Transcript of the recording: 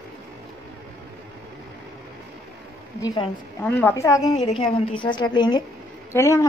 जी friends, हम वापस आ गए हैं। ये देखें, अब हम तीसरा स्टेप लेंगे। पहले हम